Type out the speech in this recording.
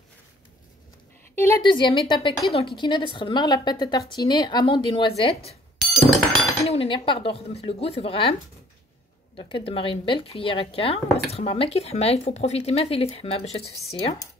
Et la deuxième étape-agi, donc, nekkini ad as-xedmeɣ la pâte à tartiner amande et noisette. Akken i wen-nniɣ, pardon, xedmet le goût tebɣam. Donc, ad ddmeɣ une belle cuillère akka. Ad s-xedmeɣ ma ki teḥma, il faut profiter ma tili teḥma bac ad tefsi.